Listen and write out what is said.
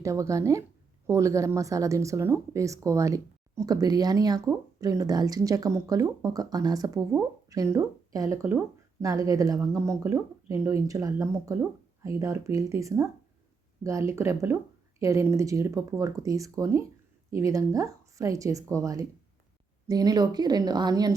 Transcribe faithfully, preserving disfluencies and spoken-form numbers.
అవ్వగానే హోల్ గరం మసాలా దినుసులను వేసుకోవాలి. ఒక బిర్యానీ ఆకు, రెండు దాల్చిన చెక్క ముక్కలు, ఒక అనాస పువ్వు, రెండు యాలకులు, నాలుగైదు లవంగం మొగ్గలు, రెండు ఇంచుల అల్లం ముక్కలు, ఐదారు పీలు తీసిన గార్లిక్ రెబ్బలు, ఏడెనిమిది జీడిపప్పు వరకు తీసుకొని ఈ విధంగా ఫ్రై చేసుకోవాలి. దీనిలోకి రెండు ఆనియన్స్.